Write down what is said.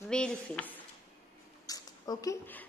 Whale fish. Okay.